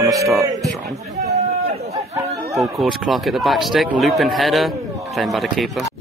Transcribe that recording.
To start strong. Ball towards Clark at the back stick, looping header, claimed by the keeper.